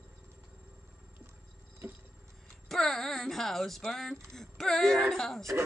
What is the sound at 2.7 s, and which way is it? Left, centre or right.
Speech, centre.